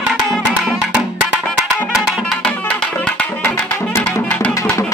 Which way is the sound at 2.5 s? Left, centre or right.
Centre.